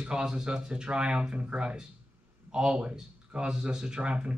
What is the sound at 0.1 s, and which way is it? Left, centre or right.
Speech, centre.